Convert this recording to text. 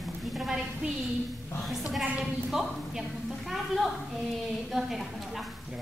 Di trovare qui questo grande amico, che è appunto Carlo, e do a te la parola.